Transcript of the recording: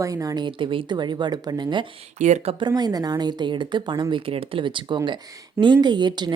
நாணயத்தை வைத்து வழிபாடு பண்ணுங்க. இதற்கப்புறமா இந்த நாணயத்தை எடுத்து பணம் வைக்கிற இடத்துல வச்சுக்கோங்க. நீங்கள் ஏற்றின